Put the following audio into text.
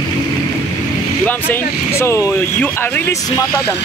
You know what I'm saying? So you are really smarter than